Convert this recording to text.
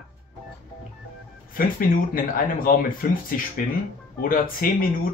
5 Minuten in einem Raum mit 50 Spinnen oder 10 Minuten